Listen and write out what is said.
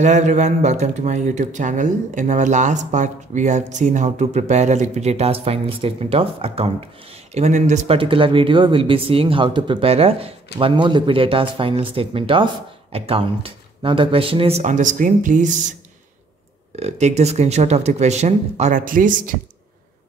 Hello everyone, welcome to my YouTube channel. In our last part, we have seen how to prepare a liquidator's final statement of account. Even in this particular video, we'll be seeing how to prepare one more liquidator's final statement of account. Now the question is on the screen. Please take the screenshot of the question, or at least